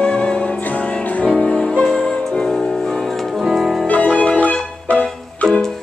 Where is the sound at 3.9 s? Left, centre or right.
Left.